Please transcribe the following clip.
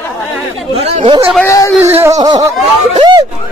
ওরে ভাই।